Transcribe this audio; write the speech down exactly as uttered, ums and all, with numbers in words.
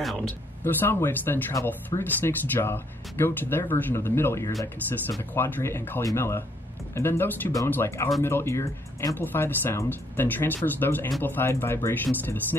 Those sound waves then travel through the snake's jaw, go to their version of the middle ear that consists of the quadrate and columella, and then those two bones, like our middle ear, amplify the sound, then transfers those amplified vibrations to the snake.